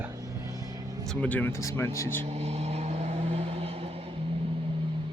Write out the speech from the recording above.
Co będziemy tu smęcić?